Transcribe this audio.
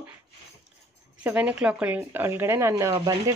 7 o'clock ಒಳಗಡೆ ನಾನು ಬಂದಿರ್ತೀನಿ.